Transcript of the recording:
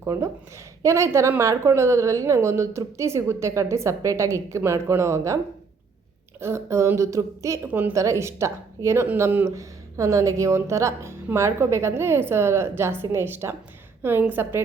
ಏನೋ ಈ ಥರ ಮಾಡ್ಕೊಳ್ಳೋದ್ರಲ್ಲಿ ನಂಗೊಂದು ತೃಪ್ತಿ ಸಿಗುತ್ತೆ ಕಣ್ರಿ. ಸಪ್ರೇಟಾಗಿ ಇಕ್ಕಿ ಮಾಡ್ಕೊಳೋವಾಗ ಒಂದು ತೃಪ್ತಿ, ಒಂಥರ ಇಷ್ಟ. ಏನೋ ನನಗೆ ಒಂಥರ ಮಾಡ್ಕೋಬೇಕಂದ್ರೆ ಜಾಸ್ತಿಯೇ ಇಷ್ಟ. ಹಿಂಗೆ ಸಪ್ರೇಟ್.